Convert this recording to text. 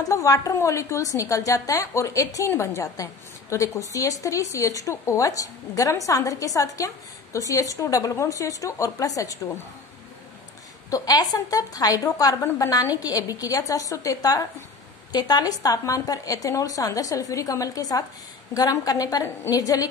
मतलब water molecules निकल जाता है और एथीन बन जाता है। तो देखो CH3 CH2OH गर्म सांद्र के साथ क्या, तो CH2 double bond CH2 और प्लस H2O। तो असंतृप्त हाइड्रोकार्बन बनाने की अभिक्रिया 443 तापमान पर एथेनॉल सांद्र सल्फ्यूरिक अम्ल के साथ गर्म करने पर।